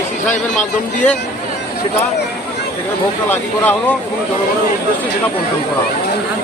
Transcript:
সাহেবের মাধ্যম দিয়ে সেখানে ভোগটা লাগিয়ে করা হলো এবং জনগণের উদ্দেশ্যে সেটা বন্টন করা হলো।